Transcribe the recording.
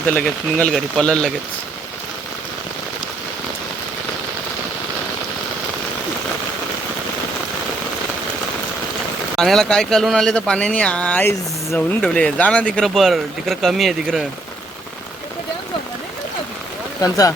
लगेच निघल घरी, पलल लगेच. पाण्याला काय कलून आले तर पाण्याने आई जवळून ठेवले. जा ना तिकडं, पर तिकडं कमी आहे तिकडं. कंचा.